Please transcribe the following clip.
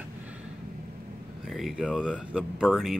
There you go, the burning